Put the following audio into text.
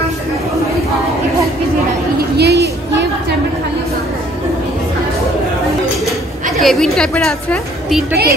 Cabin টাইপের আছে, তিনটা।